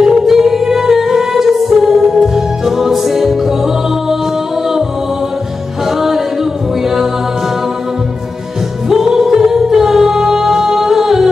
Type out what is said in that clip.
Tine, Rege Sfânt, toți în cor, Aleluia. Vom cânta.